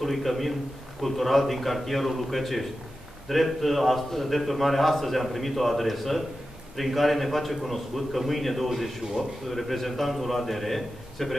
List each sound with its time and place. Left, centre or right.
0.0 s a man's voice: centre
9.0 s a man's voice: right
9.5 s a man's voice: centre